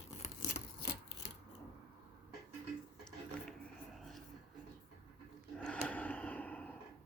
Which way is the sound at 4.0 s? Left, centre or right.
Centre.